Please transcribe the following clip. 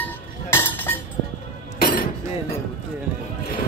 Téye leen, téye leen.